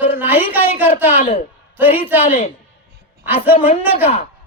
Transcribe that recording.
तर नाही काही करता आलं तरी चालेल असं म्हणणं का?